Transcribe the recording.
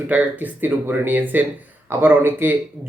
টাকা কিস্তির উপরে নিয়েছেন, আবার অনেকে।